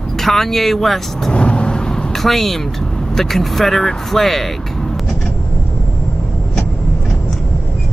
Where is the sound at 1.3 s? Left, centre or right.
Centre.